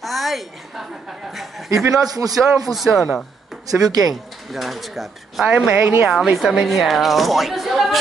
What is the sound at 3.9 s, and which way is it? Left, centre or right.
Speech, right.